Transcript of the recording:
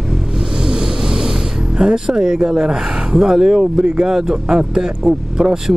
É isso aí, galera. Valeu, obrigado. Até o próximo.